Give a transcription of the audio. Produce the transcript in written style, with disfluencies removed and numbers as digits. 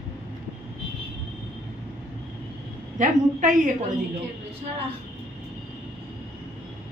দেখ মুখটাই ইয়ে করে দিল। সারা।